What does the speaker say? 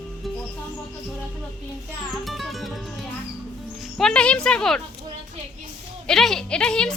প্রথম বছর ধরেছিল তিনটে, আর বছর ধরেছিল একটা। কোনটা হিমসাগর? ধরেছে কিন্তু। এটা হিম।